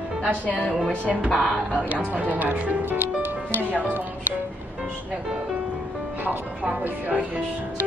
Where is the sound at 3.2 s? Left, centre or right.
Right.